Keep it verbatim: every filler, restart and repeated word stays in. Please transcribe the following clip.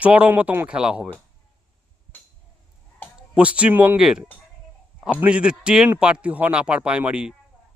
চরমতম খেলা হবে। পশ্চিমবঙ্গের আপনি যদি টেন প্রার্থী হন আপার প্রাইমারি।